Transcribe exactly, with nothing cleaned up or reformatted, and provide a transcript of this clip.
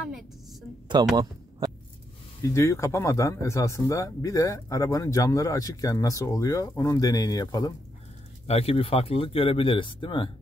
Etsin. Tamam. Videoyu kapamadan esasında bir de arabanın camları açıkken nasıl oluyor onun deneyini yapalım. Belki bir farklılık görebiliriz, değil mi?